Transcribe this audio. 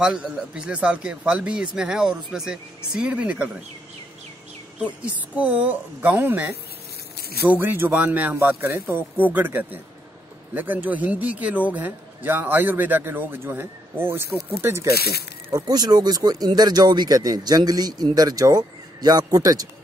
फल, पिछले साल के फल भी इसमें हैं और उसमें से सीड भी निकल रहे हैं। तो इसको गांव में डोगरी जुबान में हम बात करें तो कोगड़ कहते हैं, लेकिन जो हिंदी के लोग हैं या आयुर्वेदा के लोग जो हैं वो इसको कुटज कहते हैं, और कुछ लोग इसको इंदर जौ भी कहते हैं, जंगली इंदर जौ या कुटज।